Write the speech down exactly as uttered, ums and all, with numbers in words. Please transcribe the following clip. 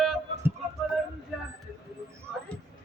Vermeyeceğim.